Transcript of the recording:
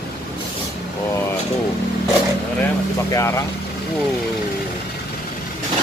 Wah, tuh. Sebenarnya masih pakai arang. Wow.